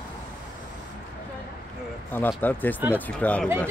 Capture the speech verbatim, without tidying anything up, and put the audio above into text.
Anahtarı teslim et Fikri abi.